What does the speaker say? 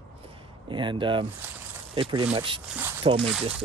And they pretty much told me just